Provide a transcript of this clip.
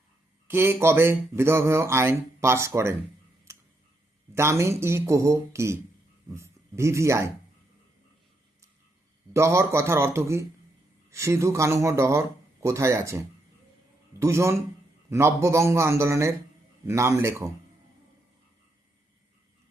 কে কবে বিধবা বিবাহ আইন পাশ করেন? দামিন ই কোহ কি? ভিভিআই। ডহর কথার অর্থ কী? সিধু কানুহ ডহর কোথায় আছে? দুজন নব্যবঙ্গ আন্দোলনের নাম লেখো।